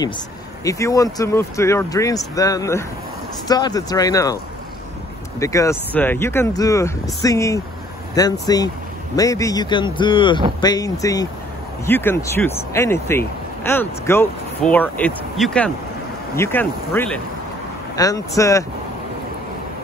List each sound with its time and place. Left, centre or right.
0.7 s speech: centre
5.4 s speech: centre